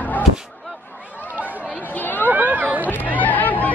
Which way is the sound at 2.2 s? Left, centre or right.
Right.